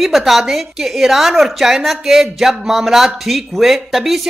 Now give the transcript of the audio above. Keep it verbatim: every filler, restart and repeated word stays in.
बता दें कि ईरान और चाइना के जब मामला ठीक हुए, तभी से।